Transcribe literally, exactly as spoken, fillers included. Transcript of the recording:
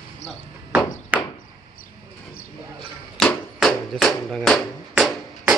Adjust பண்ணுறாங்க.